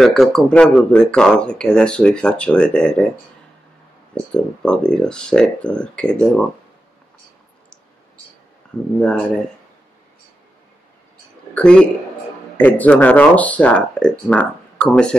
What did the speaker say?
Che ho comprato due cose che adesso vi faccio vedere. Metto un po' di rossetto perché devo andare. Qui è zona rossa, ma come se